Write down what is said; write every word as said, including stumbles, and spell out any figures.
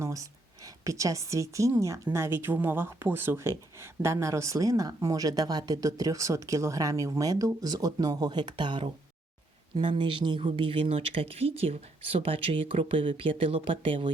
Під час цвітіння, навіть в умовах посухи, дана рослина може давати до трьохсот кілограмів меду з одного гектару. На нижній губі віночка квітів собачої кропиви п'ятилопатевої.